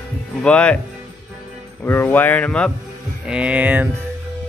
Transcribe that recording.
But we were wiring them up and